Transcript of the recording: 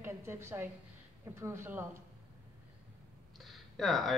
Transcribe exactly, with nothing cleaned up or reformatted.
And tips, I improved a lot. Yeah, I.